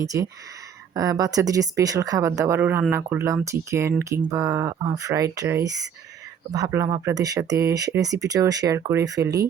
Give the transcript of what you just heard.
যে বাচ্চাদের স্পেশাল খাবার দাবারও রান্না করলাম, চিকেন কিংবা ফ্রাইড রাইস। ভাবলাম আপনাদের সাথে রেসিপিটাও শেয়ার করে ফেলি।